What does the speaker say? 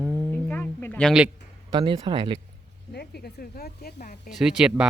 อย่างเหล็กตอนนี้เท่าไหร่เหล็ก เล็กพี่ก็ซื้อเขา7 บาท ซื้อ7 บาท.